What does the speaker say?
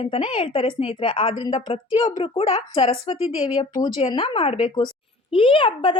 ಅಂತಾನೆ ಹೇಳ್ತಾರೆ ಸ್ನೇಹಿತರೆ. ಆದ್ರಿಂದ ಪ್ರತಿಯೊಬ್ರು ಕೂಡ ಸರಸ್ವತಿ ದೇವಿಯ ಪೂಜೆಯನ್ನ ಮಾಡಬೇಕು. ಈ ಹಬ್ಬದ.